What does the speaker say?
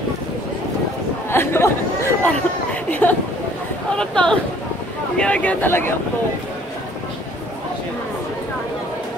Parang tao. Ginagawa talaga ako.